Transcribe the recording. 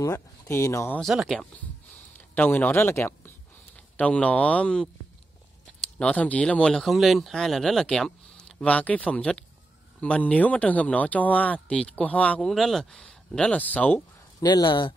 Thì nó rất là kém, trồng thì nó rất là kém, trồng nó thậm chí là một là không lên, hai là rất là kém. Và cái phẩm chất mà nếu mà trường hợp nó cho hoa thì hoa cũng rất là xấu. Nên là.